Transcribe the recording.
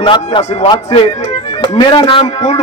नाथ के आशीर्वाद से मेरा नाम पूर्ण।